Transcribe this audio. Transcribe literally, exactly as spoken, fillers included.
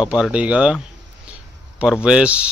Party का प्रवेश।